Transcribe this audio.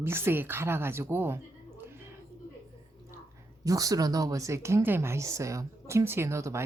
믹서기에 갈아가지고 육수로 넣어보세요. 굉장히 맛있어요. 김치에 넣어도 맛있어요.